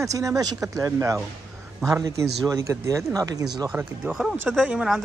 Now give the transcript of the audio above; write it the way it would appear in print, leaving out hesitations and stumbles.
انت ماشي كتلعب معاهم، نهار اللي كينزلوا هذه كدي هذه، نهار اللي كينزلوا أخرى كدي أخرى، وانت دائما عندك.